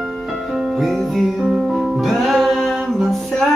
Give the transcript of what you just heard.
With you by my side.